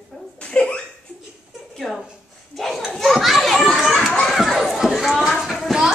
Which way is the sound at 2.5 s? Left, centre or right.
Centre.